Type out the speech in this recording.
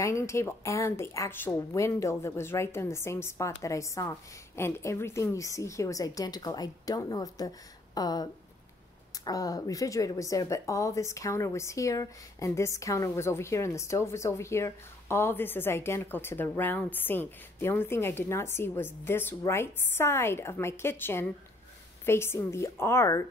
Dining table and the actual window that was right there in the same spot that I saw. And everything you see here was identical. I don't know if the refrigerator was there, but all this counter was here, and this counter was over here, and the stove was over here. All this is identical to the round sink. The only thing I did not see was this right side of my kitchen facing the arch.